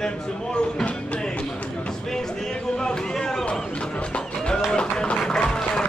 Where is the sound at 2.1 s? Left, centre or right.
Centre.